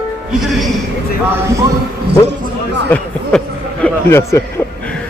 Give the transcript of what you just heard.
이들이 이번 안녕하세요.